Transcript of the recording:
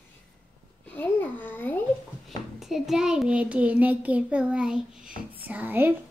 Hello. Today we're doing a giveaway. So.